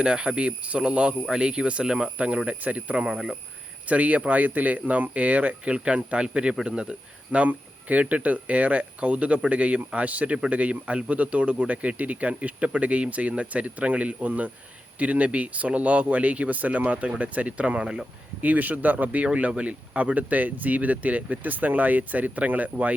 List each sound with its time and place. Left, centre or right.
0.0 s speech: centre
2.9 s speech: centre
3.8 s speech: right